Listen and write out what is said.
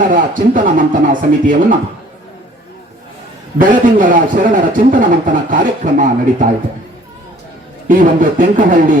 ಚಿಂತನ ಮಂಥನ ಸಮಿತಿಯವನ್ನ ಬೆಳದಿಂಗಳ ಶರಣರ ಚಿಂತನ ಮಂಥನ ಕಾರ್ಯಕ್ರಮ ನಡೀತಾ ಇದೆ. ಈ ಒಂದು ತೆಂಕಹಳ್ಳಿ.